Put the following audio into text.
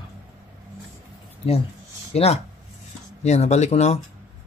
Yan. Okay na. Yan, nabalik ko na oh.